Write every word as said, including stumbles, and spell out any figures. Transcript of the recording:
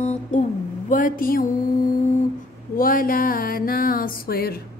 quwwatin wala nasir.